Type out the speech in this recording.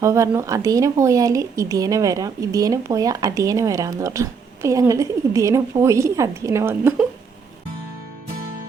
അപ്പോൾ പറഞ്ഞു അതേനെ പോയാൽ ഇതേനെ വരാം, ഇതേനെ പോയാൽ അതേനെ വരാമെന്ന് പറഞ്ഞു. അപ്പോൾ ഞങ്ങൾ ഇതേനെ പോയി അതേനെ വന്നു.